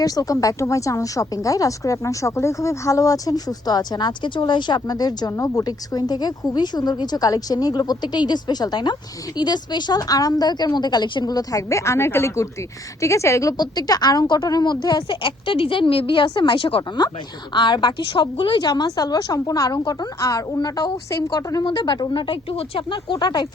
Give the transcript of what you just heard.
Welcome back to my channel Shopping Guide. আশা করি আপনারা সকলেই খুবই ভালো আছেন, সুস্থ আছেন। আজকে চলে এসে আপনাদের জন্য বুটিক্স কুইন থেকে খুবই সুন্দর কিছু কালেকশন নিয়ে। এগুলো প্রত্যেকটা ঈদের স্পেশাল, তাই না? ঈদের স্পেশাল আরামদায়কের মধ্যে কালেকশনগুলো থাকবে। আনারকলি কুর্তি, ঠিক আছে? আর এগুলো প্রত্যেকটা আড়ং কটনের মধ্যে আছে। একটা ডিজাইন মেবি আছে মাইশা কটন, না? আর বাকি সবগুলোই জামা সালোয়ার সম্পূর্ণ আড়ং কটন। আর ওড়নাটাও সেম কটনের মধ্যে, বাট ওড়নাটা একটু হচ্ছে আপনার কোটা টাইপ।